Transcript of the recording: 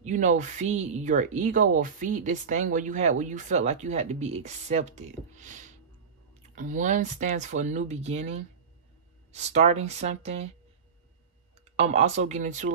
You know, feed your ego or feed this thing where you felt like you had to be accepted. One stands for a new beginning, starting something. I'm also getting to